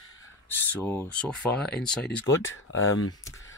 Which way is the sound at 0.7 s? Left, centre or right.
Centre.